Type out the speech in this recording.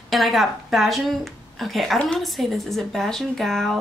And I got Bajan, okay, I don't know how to say this. Is it Bajan Gal?